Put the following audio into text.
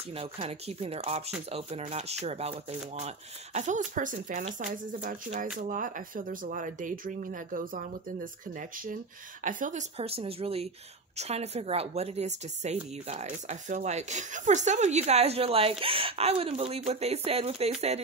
kind of keeping their options open or not sure about what they want. I feel this person fantasizes about you guys a lot. I feel there's a lot of daydreaming that goes on within this connection. I feel this person is really trying to figure out what it is to say to you guys. I feel like for some of you guys, you're like, I wouldn't believe what they said if they said